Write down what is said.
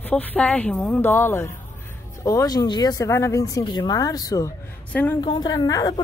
Foférrimo, $1. Hoje em dia, você vai na 25 de março, você não encontra nada por